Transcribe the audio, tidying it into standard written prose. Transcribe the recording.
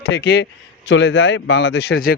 থেকে চলে যায় বাংলাদেশের যে।